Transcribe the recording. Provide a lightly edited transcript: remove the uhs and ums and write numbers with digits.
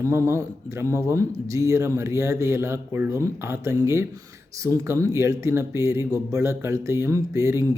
ದ್ರಮ್ಮವಂ ಜೀಯರ ಮರ್ಯಾದೆಯಲ ಕೊಳ್ಳ್ವಂ ಆತಂಗೆ ಸುಂಕಂ ಎಳ್ತಿನ ಪೇರಿ ಗೊಬ್ಬಳ ಕಳ್ತೆಯಂ.